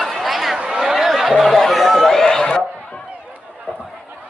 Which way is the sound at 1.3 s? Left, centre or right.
Centre.